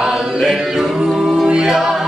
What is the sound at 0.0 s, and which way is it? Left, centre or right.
A capella, centre.